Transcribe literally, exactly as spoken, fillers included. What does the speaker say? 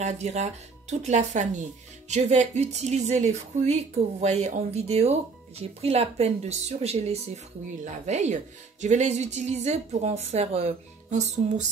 Ravira toute la famille. Je vais utiliser les fruits que vous voyez en vidéo. J'ai pris la peine de surgeler ces fruits la veille. Je vais les utiliser pour en faire un smoothie.